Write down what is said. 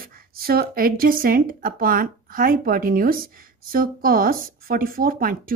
So adjacent upon hypotenuse. So cos 44.2.